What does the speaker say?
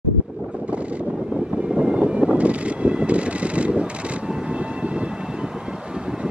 (no speech)